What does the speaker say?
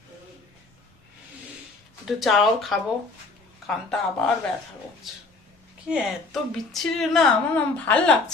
একটু চাও খাবো, কানটা আবার ব্যথা করছে। কি এত বিচ্ছিরি না, আমার ভাল লাগছে।